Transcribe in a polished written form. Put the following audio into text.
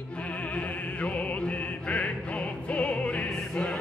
Io divengo furibondo.